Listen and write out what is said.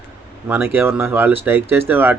మనకేమన్నా వాళ్ళు స్ట్రైక్ చేస్తే.